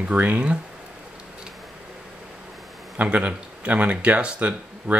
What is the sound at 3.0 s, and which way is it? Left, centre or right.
Speech, right.